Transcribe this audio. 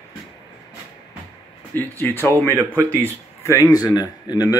You told me to put these things in the middle.